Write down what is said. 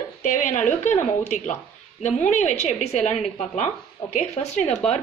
தேவையான அளவுக்கு நம்ம ஊற்றிக்கலாம். இந்த மூணையும் வச்சு எப்படி செய்யலாம்னு எனக்கு பார்க்கலாம். ஓகே, ஃபர்ஸ்ட் இந்த.